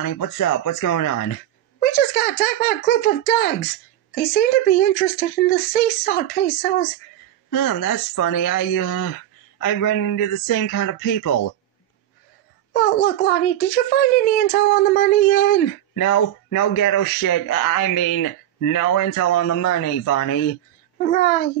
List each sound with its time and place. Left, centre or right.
0.0 s a man's voice: left
1.8 s speech: left
7.5 s a man's voice: left
12.7 s speech: left
15.9 s speech: left
21.1 s speech: left